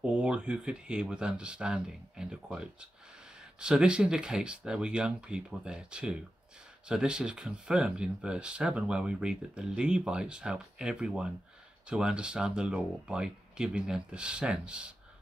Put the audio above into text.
All who could hear with understanding, end of quote. So this indicates there were young people there too. So this is confirmed in verse 7, where we read that the Levites helped everyone to understand the law by giving them the sense